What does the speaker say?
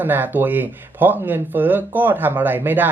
นาตัวเอง เพราะเงินเฟ้อก็ทำอะไรไม่ได้